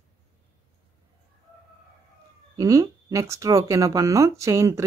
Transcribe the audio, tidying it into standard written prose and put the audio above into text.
இனி நெக்ஸ்ட் ரோக்கு என்ன பண்ணணும், செயின் 3.